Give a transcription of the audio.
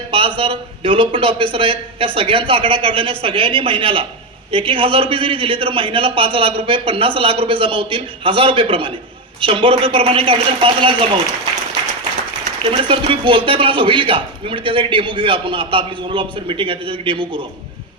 5000 development officer आहेत. त्या सगळ्यांचा आकडा काढल्याने सगळ्यांनी महिन्याला 1-1 हजार रुपये जरी दिले तर महिन्याला 5 लाख रुपये, 50 लाख रुपये जमा होतील. 1000 रुपये प्रमाणे, 100 रुपये प्रमाणे काढले तर 5 लाख जमा होतील. ते म्हणजे, सर, तुम्ही बोलताय पण असं होईल का? मी म्हणजे त्याचा एक डेमो घेऊया आपण. आता आपली zonal officer meeting आहे, त्याचा एक डेमो करू आपण.